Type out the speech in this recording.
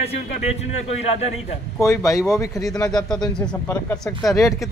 ऐसे उनका बेचने का कोई इरादा नहीं था। कोई भाई वो भी खरीदना चाहता तो इनसे संपर्क कर सकता है। रेट कितना?